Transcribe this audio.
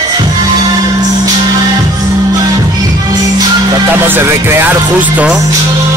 Tratamos de recrear justo.